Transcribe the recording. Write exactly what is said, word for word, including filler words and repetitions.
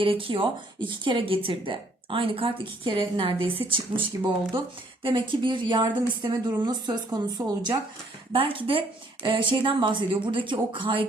Gerekiyor. İki kere getirdi. Aynı kart iki kere neredeyse çıkmış gibi oldu. Demek ki bir yardım isteme durumunuz söz konusu olacak. Belki de e, şeyden bahsediyor. Buradaki o kaygı.